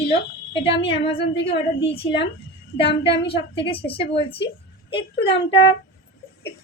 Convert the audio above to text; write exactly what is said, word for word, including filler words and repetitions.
এটা আমি অ্যামাজন থেকে অর্ডার দিয়েছিলাম। দামটা আমি সব থেকে শেষে বলছি, একটু দামটা।